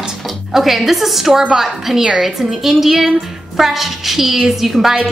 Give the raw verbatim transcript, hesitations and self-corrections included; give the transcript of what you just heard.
Okay, and this is store-bought paneer. It's an Indian fresh cheese. You can buy it